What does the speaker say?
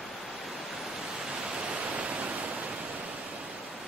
(no speech)